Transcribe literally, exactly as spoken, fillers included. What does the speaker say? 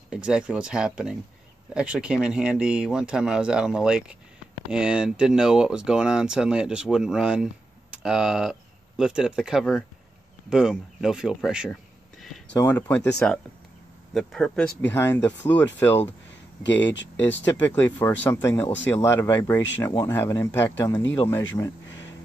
exactly what's happening. It actually came in handy one time I was out on the lake and didn't know what was going on. Suddenly it just wouldn't run. Uh, lifted up the cover, boom, no fuel pressure. So I wanted to point this out. The purpose behind the fluid-filled gauge is typically for something that will see a lot of vibration. It won't have an impact on the needle measurement.